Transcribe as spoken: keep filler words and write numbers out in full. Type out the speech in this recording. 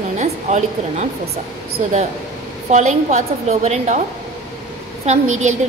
Known as olecranon fossa. So the following parts of lower end are from medial to